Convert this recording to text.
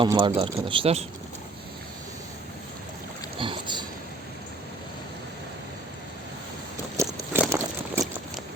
Vardı arkadaşlar. Evet.